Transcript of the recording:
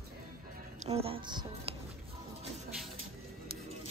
Oh, that's so cute. Look at that.